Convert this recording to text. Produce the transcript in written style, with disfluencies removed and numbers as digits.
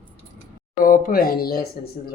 Drop vanilla essence.